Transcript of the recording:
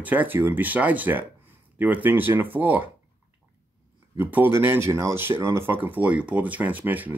Protect you. And besides that, there were things in the floor. You pulled an engine, now it's sitting on the fucking floor. You pulled the transmission,